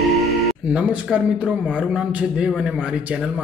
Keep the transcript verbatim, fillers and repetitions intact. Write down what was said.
નમસ્કાર મિત્રો, મારું નામ છે દેવ અને મારી ચેનલમાં.